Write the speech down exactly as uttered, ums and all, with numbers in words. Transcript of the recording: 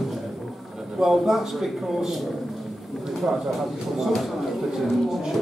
Well, that's because, in fact, I had some time fitting.